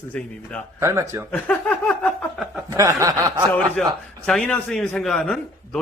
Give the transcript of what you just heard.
선생님입니다. 닮았죠? 자, 우리 장인환 선생님이 생각하는.